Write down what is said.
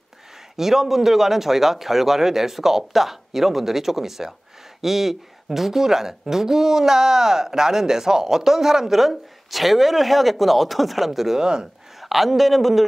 이런 분들과는 저희가 결과를 낼 수가 없다. 이런 분들이 조금 있어요. 이 누구나라는 데서 어떤 사람들은 제외를 해야겠구나. 어떤 사람들은 안 되는 분들.